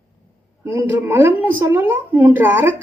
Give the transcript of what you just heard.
மூன்று மலம்னு சொல்லலாம், மூன்று.